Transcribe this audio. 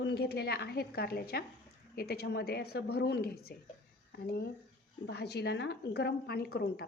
घेतलेल्या आहेत कारल्याच्या, हे त्याच्यामध्ये असं भरवून घ्यायचे आणि भाजीला ना गरम पाणी करून टाक.